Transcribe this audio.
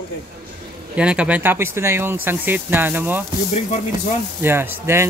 Yan ang kabayan. Tapos ito na yung isang set na ano mo. You bring for me this one? Yes. Then